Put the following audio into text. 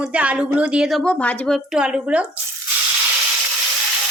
মধ্যে আলুগুলো দিয়ে দেবো, ভাজবো একটু আলুগুলো।